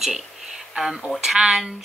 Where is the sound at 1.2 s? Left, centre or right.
Centre.